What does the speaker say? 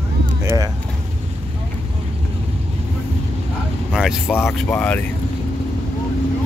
Yeah. Nice Fox body.